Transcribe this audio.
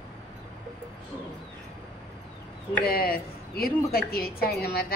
இந்த இரும்பு கத்தி வச்சா இந்த மாதிரி தான்.